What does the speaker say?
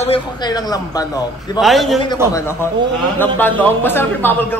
Uwi ko kayo ng lambanog. Di ba? Ay, yun Uminom ka ba nun? Lambanog. Masarap yung bubble gum.